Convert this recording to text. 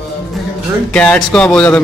Cats को आप बहुत ज़्यादा।